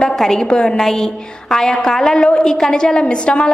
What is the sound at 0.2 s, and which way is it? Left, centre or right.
A woman's voice, centre.